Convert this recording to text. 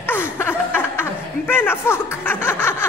Mpe na fork.